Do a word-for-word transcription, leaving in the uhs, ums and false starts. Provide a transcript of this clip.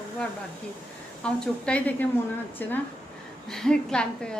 আর বাকি আমার চোখটাই দেখে মনে হচ্ছে না ক্লান্ত হয়ে।